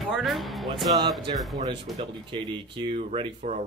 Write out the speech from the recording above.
Harder. What's up? It's Eric Cornish with WKDQ, ready for a